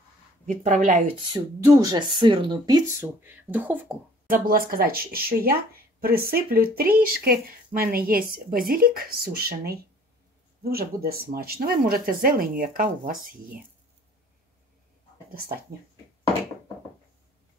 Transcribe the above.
Відправляю цю дуже сирну піцу в духовку. Забула сказати, що я присиплю трішки, в мене є базилік сушений. Дуже буде смачно. Ви можете зеленю, яка у вас є. Достатньо.